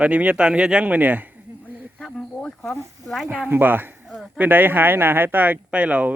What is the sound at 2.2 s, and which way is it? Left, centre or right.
Snake, centre.